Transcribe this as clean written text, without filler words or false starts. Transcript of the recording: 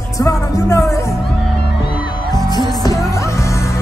Toronto, you know it. 'Cause you.